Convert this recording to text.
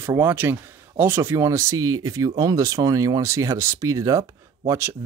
For watching. Also, if you want to see, if you own this phone and you want to see how to speed it up, watch.